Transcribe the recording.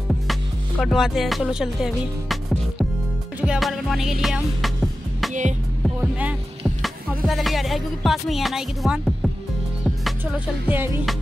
कटवाते हैं। चलो चलते हैं। अभी चुके हैं बाल कटवाने के लिए हम, ये और मैं अभी पैदल ही जा रहे हैं क्योंकि पास में ही है नाई की दुकान। चलो चलते हैं अभी।